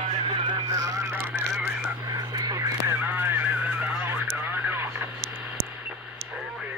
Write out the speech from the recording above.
Is in the land of the living. 69 is in the house, Roger.